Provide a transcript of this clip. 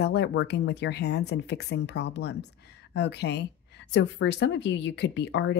At working with your hands and fixing problems. Okay. So for some of you, you could be artists.